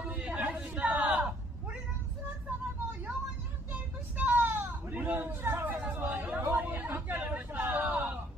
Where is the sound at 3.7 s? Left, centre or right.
Centre.